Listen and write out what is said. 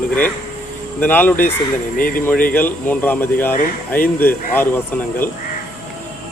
கொள்கிறேன். இந்த நாளுடைய சிந்தனை நீதிமொழிகள் 3ஆம் அதிகாரம் 5-6 வசனங்கள்.